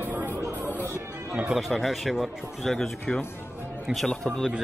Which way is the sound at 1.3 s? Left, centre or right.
Centre.